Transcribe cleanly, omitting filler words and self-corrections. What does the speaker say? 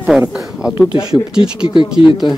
Парк. А тут еще птички какие-то.